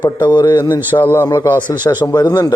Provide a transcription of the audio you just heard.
പ്പെട്ടവർ എന്ന് ഇൻഷാ അല്ലാഹ് നമ്മളെ ക്ലാസ്സിൽ ശേഷം വരുന്നുണ്ട്.